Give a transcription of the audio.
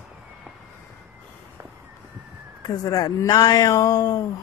Because of that Nile.